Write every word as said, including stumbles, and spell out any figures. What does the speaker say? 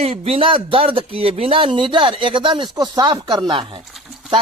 बिना दर्द किए, बिना निडर एकदम इसको साफ करना है।